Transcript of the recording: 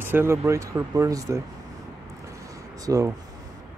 Celebrate her birthday. So.